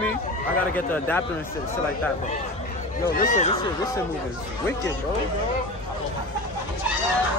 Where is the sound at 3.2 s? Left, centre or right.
Centre.